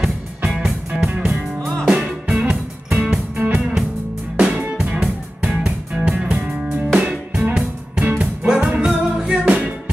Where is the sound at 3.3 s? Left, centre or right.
Centre.